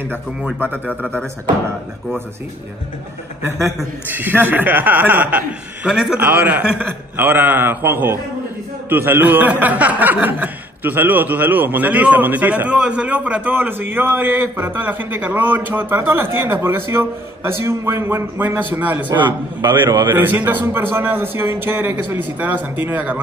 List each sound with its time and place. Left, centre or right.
0.8 s a man's voice: left
4.1 s a man's voice: right
5.9 s a man's voice: centre
6.1 s a man's voice: right
6.5 s a man's voice: centre
7.2 s a man's voice: right
19.2 s a man's voice: right
20.2 s a man's voice: right